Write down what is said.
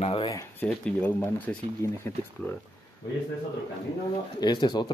Nada, si hay actividad humana, no sé si viene gente a explorar. Oye, este es otro camino, ¿no? Este es otro.